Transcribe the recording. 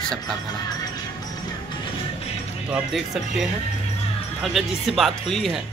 सबका भला। तो आप देख सकते हैं भगत जी से बात हुई है।